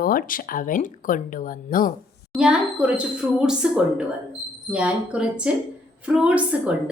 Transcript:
അവൻ കൊണ്ടുവന്നു. ഞാൻ കുറച്ച് ഫ്രൂട്ട്സ് കൊണ്ടുവന്നു. ഞാൻ കുറച്ച് ഫ്രൂട്ട്സ്.